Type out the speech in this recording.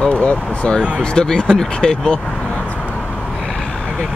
Oh, sorry for stepping on your cable. No, that's fine. I get